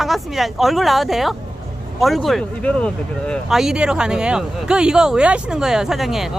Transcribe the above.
반갑습니다. 얼굴 나와도 돼요? 얼굴. 지금 이대로는 됩니다. 예. 아, 이대로 가능해요? 네. 이거 왜 하시는 거예요, 사장님?